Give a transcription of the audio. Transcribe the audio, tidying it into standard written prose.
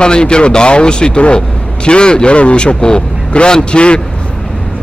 하나님께로 나올 수 있도록 길을 열어놓으셨고, 그러한 길.